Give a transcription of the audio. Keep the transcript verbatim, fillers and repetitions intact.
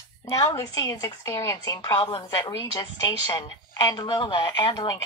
Now Lucy is experiencing problems at Regis Station, and Lola and Lincoln.